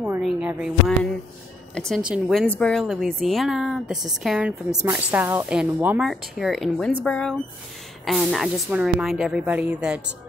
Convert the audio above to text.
Morning, everyone. Attention Winnsboro, Louisiana. This is Karen from SmartStyle in Walmart here in Winnsboro. And I just want to remind everybody that